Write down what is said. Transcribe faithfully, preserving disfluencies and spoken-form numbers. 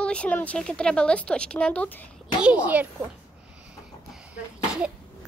Нам тільки треба листочки надути і гірку.